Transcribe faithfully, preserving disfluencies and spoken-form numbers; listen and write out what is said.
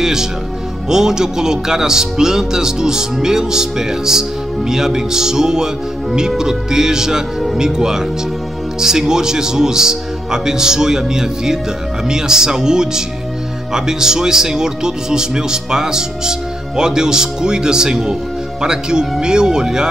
Onde eu colocar as plantas dos meus pés, me abençoa, me proteja, me guarde. Senhor Jesus, abençoe a minha vida, a minha saúde. Abençoe, Senhor, todos os meus passos. Ó Deus, cuida, Senhor, para que o meu olhar